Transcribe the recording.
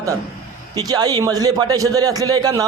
राहतात. तिची आई मजले फाट्या शेजारी असलेल्या एका.